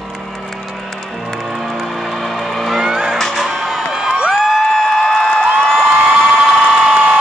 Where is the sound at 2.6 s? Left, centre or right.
Centre.